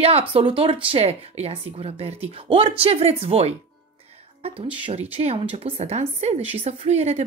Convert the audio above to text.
Absolut orice, îi asigură Bertie, orice vreți voi! Atunci șoricei au început să danseze și să fluiere de